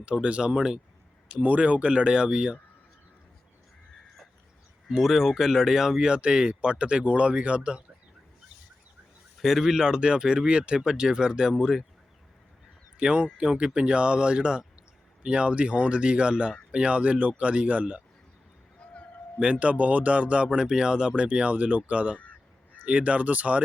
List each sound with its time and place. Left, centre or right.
0.0 s speech: right
1.4 s speech: right
4.9 s speech: centre
6.1 s speech: centre
9.4 s speech: centre
13.0 s speech: centre
19.4 s speech: right